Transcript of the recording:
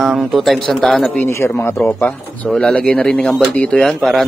2 times Santa Ana finisher mga tropa. So lalagay na rin ni Kambal dito yan para